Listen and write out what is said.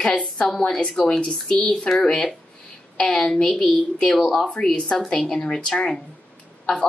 Because someone is going to see through it and maybe they will offer you something in return. I've